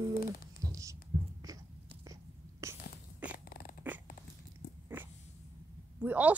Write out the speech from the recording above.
We